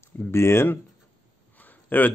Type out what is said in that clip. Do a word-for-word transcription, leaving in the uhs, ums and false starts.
bin. Evet.